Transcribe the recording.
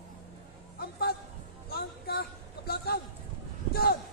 Empat langkah ke belakang. Jalan.